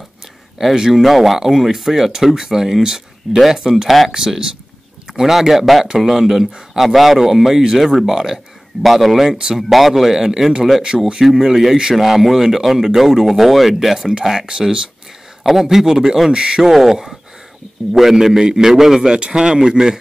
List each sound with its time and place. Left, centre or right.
0.7 s speech: centre
5.2 s speech: centre
10.9 s speech: centre
11.2 s speech: centre
14.2 s speech: centre
15.4 s speech: centre; by 16.6 s right
16.6 s speech: centre
18.1 s speech: centre
19.1 s speech: right